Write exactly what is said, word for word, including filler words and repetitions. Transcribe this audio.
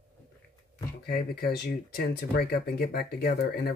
Okay, because you tend to break up and get back together and